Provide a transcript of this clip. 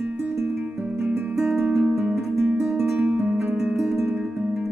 (no speech)